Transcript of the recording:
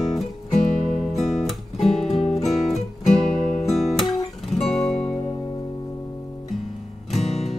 (no speech)